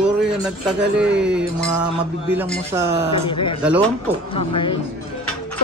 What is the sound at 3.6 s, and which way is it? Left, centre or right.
Speech, centre.